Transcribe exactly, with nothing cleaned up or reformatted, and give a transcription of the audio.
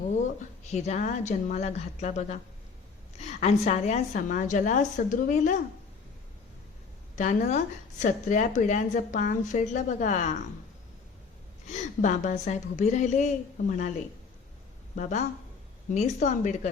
हो हिरा जन्माला घातला बघा आणि साऱ्या समाजाला सदरुवेलं. त्यानं सतऱ्या पिढ्यांचं पांग फेडलं बघा. बाबासाहेब उभे राहिले, म्हणाले, बाबा, मीच तो आंबेडकर.